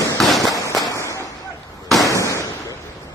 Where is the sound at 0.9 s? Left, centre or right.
Left.